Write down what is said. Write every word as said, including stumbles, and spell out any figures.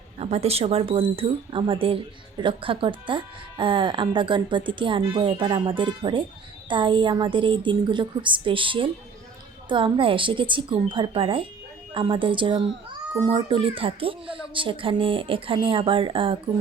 আমাদের সবার বন্ধু, আমাদের রক্ষাকর্তা। আমরা গণপতিকে আনবো এবার আমাদের ঘরে, তাই আমাদের এই দিনগুলো খুব স্পেশাল। তো আমরা এসে গেছি কুম্ভার পাড়ায়। আমাদের যেরকম কুমোরটুলি থাকে, সেখানে এখানে আবার।